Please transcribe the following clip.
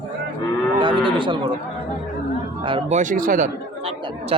গাভী তো বিশাল বড়। আর বয়সে কি 6 দাঁত? 4।